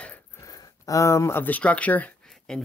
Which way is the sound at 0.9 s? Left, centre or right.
Left.